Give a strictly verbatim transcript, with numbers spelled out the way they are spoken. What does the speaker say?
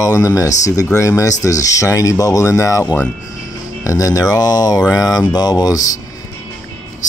All in the mist. See the gray mist? There's a shiny bubble in that one. And then they're all round bubbles.